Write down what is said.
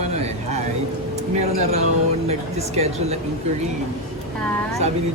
Ano eh, hi. Meron na raw nag-schedule ng inquiry. Ha? Sabi ni